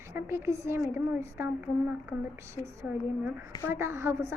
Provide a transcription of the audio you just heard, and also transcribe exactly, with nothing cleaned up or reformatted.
Ben pek izleyemedim. O yüzden bunun hakkında bir şey söyleyemiyorum. Bu arada havuzu.